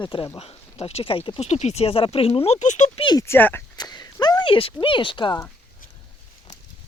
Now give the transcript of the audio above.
Не треба. Так, чекайте, поступіться, я зараз пригну. Ну, поступіться. Малиш, мишка.